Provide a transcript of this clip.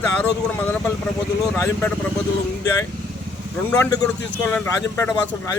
ఆ రోజు కూడా మదనపల్లి ప్రపోజల్, రాజంపేట ప్రపోజల్ ఉంది. రెండు అంటే కూడా తీసుకోవాలని రాజంపేట వాసులు.